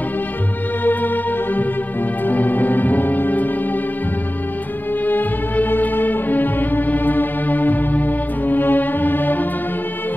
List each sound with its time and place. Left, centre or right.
0.8 s music: left
5.0 s music: left